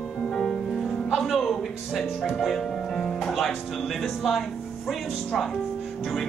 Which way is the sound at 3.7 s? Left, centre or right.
Centre.